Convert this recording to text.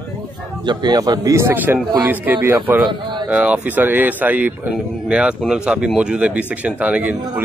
जबकि यहाँ पर 20 सेक्शन पुलिस के भी यहाँ पर ऑफिसर ASI Niyaz Punal साहब भी मौजूद है 20 सेक्शन थाने की पुलिस।